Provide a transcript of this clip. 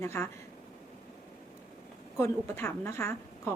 นะคะ คนอุปถัมภ์นะคะของ